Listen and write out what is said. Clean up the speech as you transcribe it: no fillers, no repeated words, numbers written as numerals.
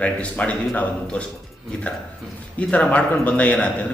Practice ಮಾಡಿದ್ದೀವಿ, ನಾವು ಅದನ್ನು ತೋರಿಸ್ಕೊಡ್ತೀವಿ. ಈ ಥರ ಮಾಡ್ಕೊಂಡು ಬಂದಾಗ ಏನಾಗುತ್ತೆ ಅಂದರೆ.